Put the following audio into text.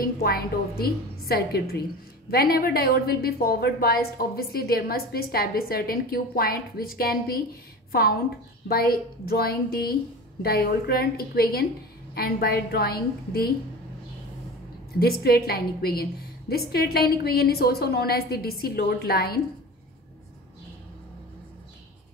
Point of the circuitry. Whenever diode will be forward biased, obviously there must be established certain Q point which can be found by drawing the diode current equation and by drawing this straight line equation. This straight line equation is also known as the DC load line.